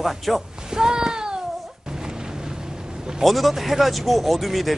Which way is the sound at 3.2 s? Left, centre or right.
Centre.